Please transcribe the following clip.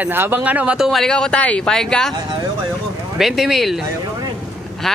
Habang ano, matumal ikaw ko tay. Payag ka? Ayoko, ayoko. 20 mil. Ayoko.